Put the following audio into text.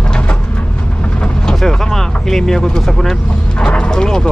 No se on sama ilmiö kuin tuossa, kun ne luonto.